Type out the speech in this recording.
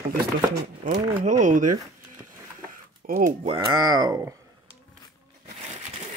Pull this stuff out. Oh, hello there. Oh, wow.